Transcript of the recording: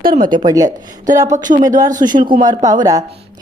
मते पडलेत. तर अपक्ष उमेदवार सुशील कुमार पावरा.